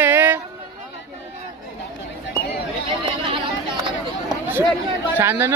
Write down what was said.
Shantanu.